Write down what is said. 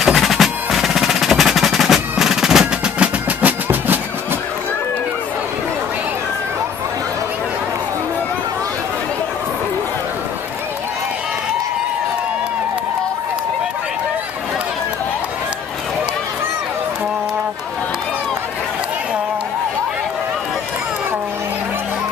(no speech)